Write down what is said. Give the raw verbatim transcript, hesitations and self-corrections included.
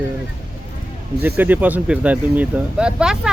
म्हणजे कधीपासून फिरताय तुम्ही इथं? पाच सहा.